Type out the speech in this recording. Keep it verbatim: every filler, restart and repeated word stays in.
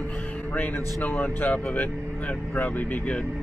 Rain and snow on top of it, that'd probably be good.